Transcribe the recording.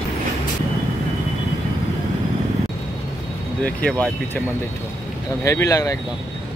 देखिए भाई पीछे मंदिर तो एकदम हैवी लग रहा है एकदम।